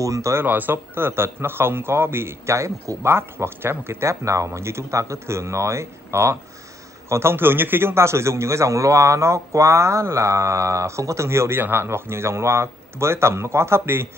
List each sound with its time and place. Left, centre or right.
0.0 s a man's voice: right
0.5 s a man's voice: right